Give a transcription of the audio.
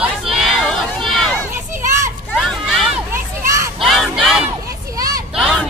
KCR! KCR!